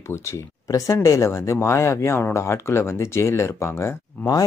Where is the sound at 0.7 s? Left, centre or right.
Left.